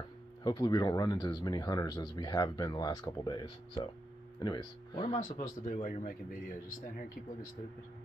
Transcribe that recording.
Hopefully we don't run into as many hunters as we have been the last couple days. So, anyways. What am I supposed to do while you're making videos? Just stand here and keep looking stupid?